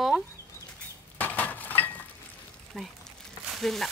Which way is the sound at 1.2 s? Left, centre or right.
Centre.